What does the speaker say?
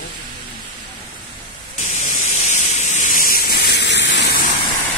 (no speech)